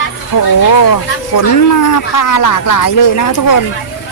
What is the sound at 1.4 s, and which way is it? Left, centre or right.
Speech, left.